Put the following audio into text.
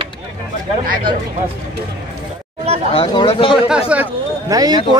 नहीं.